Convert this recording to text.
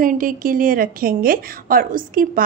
घंटे के लिए रखेंगे और उसके बाद।